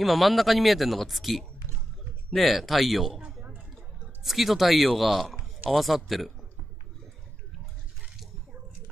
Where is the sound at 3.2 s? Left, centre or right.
Right.